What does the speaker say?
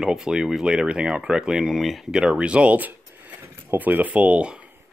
Hopefully we've laid everything out correctly, and when we get our result, hopefully the full